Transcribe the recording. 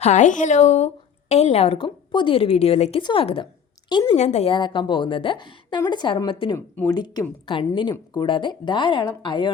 Hi hello, എല്ലാവർക്കും പുതിയൊരു വീഡിയോയിലേക്ക് സ്വാഗതം. ഇന്ന് ഞാൻ തയ്യാറാക്കാൻ പോകുന്നത് നമ്മുടെ ചർമ്മത്തിനും മുടിക്കും കണ്ണിനും കൂടാതെ ധാരാളം അയേൺ.